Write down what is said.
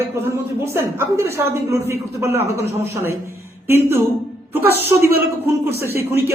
প্রধানমন্ত্রী বলছেন, আপনি যেটা সারাদিন গ্লোরিফাই করতে পারলে আমার কোনো সমস্যা নাই, কিন্তু প্রকাশ্য দিবালোকে খুন করছে সেই খুনিকে।